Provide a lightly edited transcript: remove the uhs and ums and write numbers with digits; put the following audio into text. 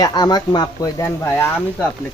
আমাকে মাফ করে দেন ভাই, আমি তো আপনাকে।